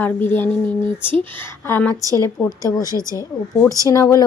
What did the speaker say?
আর বিরিয়ানি নিয়ে নিয়েছি। আর আমার ছেলে পড়তে বসেছে, ও পড়ছে না বলে।